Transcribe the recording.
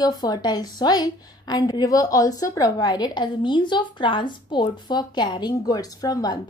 Of fertile soil and river also provided as a means of transport for carrying goods from one